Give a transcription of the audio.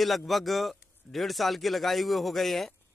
लगभग 1.5 साल के लगाए हुए हो गए हैं।